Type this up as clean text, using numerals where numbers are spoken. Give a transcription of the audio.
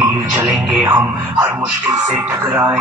चलेंगे हम, हर मुश्किल से टकराए।